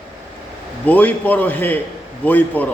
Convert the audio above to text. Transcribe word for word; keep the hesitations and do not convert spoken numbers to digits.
বই পড়ো হে, বই পড়ো।